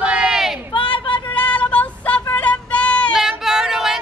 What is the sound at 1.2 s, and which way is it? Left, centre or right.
Child singing, left.